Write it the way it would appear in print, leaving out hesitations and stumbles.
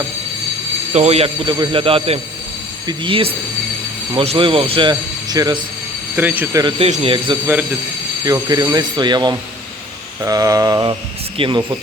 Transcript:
Того, як буде виглядати під'їзд, можливо, вже через 3-4 тижні, як затвердить його керівництво, я вам скину фото.